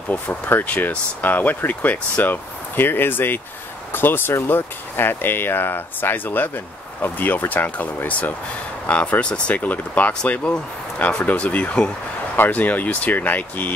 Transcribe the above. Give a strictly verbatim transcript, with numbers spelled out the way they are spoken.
For purchase. Uh, went pretty quick. So here is a closer look at a uh, size eleven of the Overtown colorway. So uh, first, let's take a look at the box label. Uh, for those of you who are you know used to your Nike